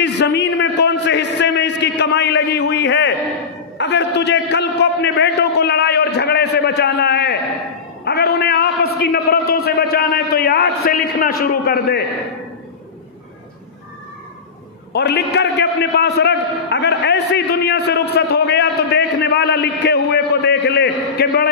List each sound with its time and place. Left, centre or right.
0.0 s a sound: left
8.0 s a man's voice: left
14.9 s a man's voice: left